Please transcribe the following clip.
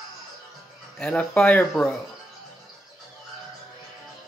And a Fire Bro.